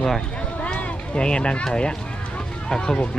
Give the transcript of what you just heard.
Rồi thì anh em đang thấy á, ở khu vực.